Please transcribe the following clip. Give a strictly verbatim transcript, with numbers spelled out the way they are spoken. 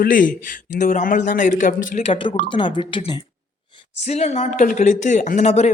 சொல்லி இந்த ஒரு அமல் தானே இருக்குது அப்படின்னு சொல்லி கற்றுக் கொடுத்து நான் விட்டுட்டேன். சில நாட்கள் கழித்து அந்த நபரே.